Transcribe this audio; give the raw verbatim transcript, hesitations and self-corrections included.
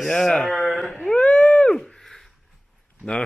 Yeah. Sir. Woo! No.